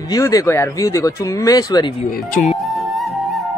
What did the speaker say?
View देखो यार, view देखो, चुम्मेश्वरी व्यू है।